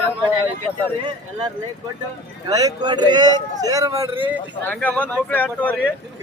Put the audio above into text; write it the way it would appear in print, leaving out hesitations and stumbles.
ಎಲ್ಲಾರು ಲೈಕ್ ಕೊಟ್ಟು. ಲೈಕ್ ಮಾಡ್ರಿ, ಶೇರ್ ಮಾಡ್ರಿ. ಹಂಗ ಬಂದ್ ಮಕ್ಳು ಹತ್ತುವರಿ.